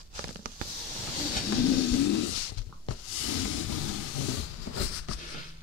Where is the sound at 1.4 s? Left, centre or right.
Left.